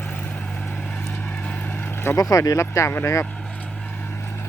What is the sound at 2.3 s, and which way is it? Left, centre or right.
Speech, left.